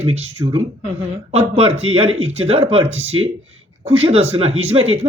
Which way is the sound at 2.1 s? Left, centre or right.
Right.